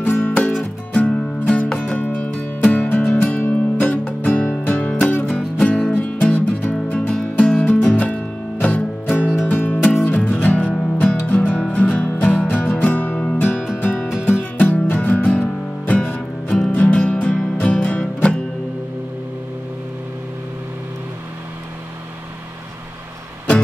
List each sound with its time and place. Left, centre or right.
0.2 s music: centre
2.0 s music: left
5.7 s music: left
16.4 s music: centre